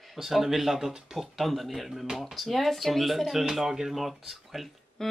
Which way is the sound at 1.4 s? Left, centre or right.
Centre.